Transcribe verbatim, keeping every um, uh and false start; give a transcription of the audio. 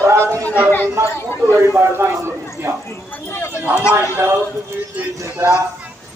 பிரார்த்தனை நடக்கணும்னா கூட்டு வழிபாடு தான் நமக்கு முக்கியம். அம்மா இந்த அளவுக்கு வீழ்ச்சி வச்சிருக்கிறா.